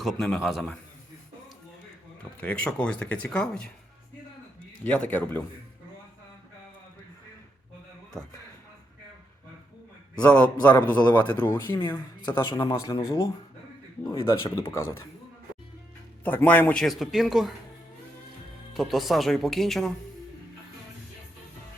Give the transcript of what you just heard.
Вихлопними газами. Тобто, якщо когось таке цікавить, я таке роблю. Так. Зараз буду заливати другу хімію. Це та, що на масляну золу. Ну і далі буду показувати. Так, маємо чисту пінку. Тобто з сажею покінчено.